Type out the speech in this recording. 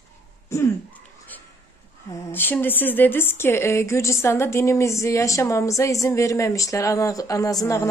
Şimdi siz dediniz ki Gürcistan'da dinimizi yaşamamıza izin vermemişler. Anazın.